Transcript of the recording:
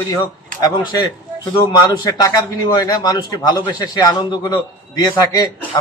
তৈরি হোক এবং সে শুধু মানুষের টাকার বিনিময়ে না, মানুষকে ভালোবেসে সে আনন্দগুলো দিয়ে থাকে।